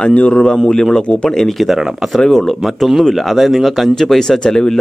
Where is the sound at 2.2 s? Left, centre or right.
Centre.